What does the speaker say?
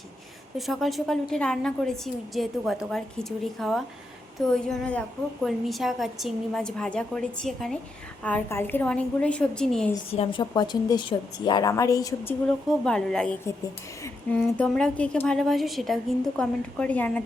তো সকাল সকাল উঠে রান্না করেছি, যেহেতু গতকাল খিচুড়ি খাওয়া, তো ওই জন্য দেখো কলমি শাক আর চিংড়ি মাছ ভাজা করেছি এখানে। আর কালকের অনেকগুলোই সবজি নিয়ে এসেছিলাম, সব পছন্দের সবজি। আর আমার এই সবজিগুলো খুব ভালো লাগে খেতে। তোমরাও কে কে ভালোবাসো সেটাও কিন্তু কমেন্ট করে জানাতে।